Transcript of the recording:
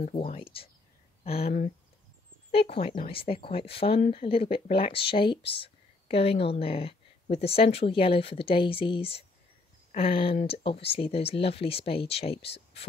White. They're quite nice, they're quite fun, a little bit relaxed shapes going on there with the central yellow for the daisies and obviously those lovely spade shapes.